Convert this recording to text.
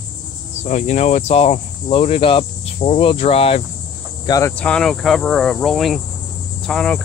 So you know it's all loaded up. It's four-wheel drive. Got a tonneau cover, a rolling tonneau.